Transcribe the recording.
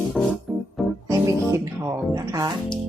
ให้มีกลิ่นหอมนะคะ